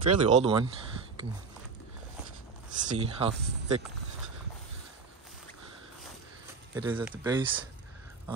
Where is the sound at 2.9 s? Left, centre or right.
Centre.